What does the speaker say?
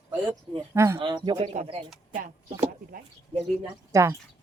ปึ๊บเนี่ย อ่ะยกไว้ก่อน ก็ได้นะ จ้ะเอาฝาปิดไว้ อย่าลืมนะ จ้ะ